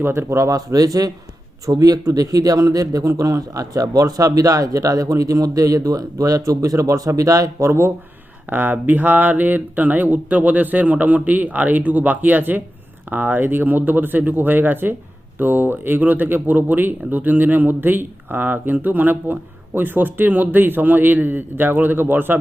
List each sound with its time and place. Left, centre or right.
0.0 s speech: right
7.7 s speech: right
8.4 s speech: right